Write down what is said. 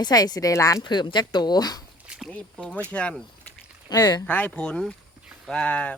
ใช่สิได้ล้านเพิ่มจักโต มีโปรโมชั่น เออ ทายผลว่า